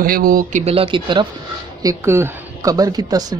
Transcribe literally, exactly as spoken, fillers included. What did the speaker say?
है वो किबला की तरफ एक कब्र की तस्वीर।